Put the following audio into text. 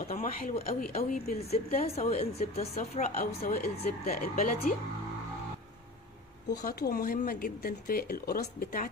طعمها حلو قوي قوي بالزبدة، سواء الزبدة الصفراء أو سواء الزبدة البلدي. وخطوة مهمة جدا في القرص بتاعتي.